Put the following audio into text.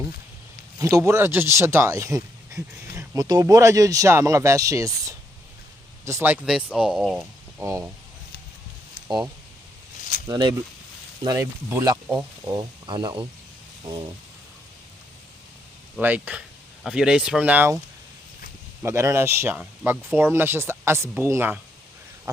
Mutubo ra jud siya, day. Mutubo ra jud siya, mga beshies. Just like this, oh. Oh. Nanay bulak, oh. Oh, ana, oh. Oh. Like a few days from now, mag-ano na siya, mag-form na siya as bunga.